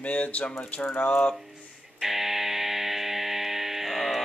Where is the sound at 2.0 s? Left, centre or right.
Centre.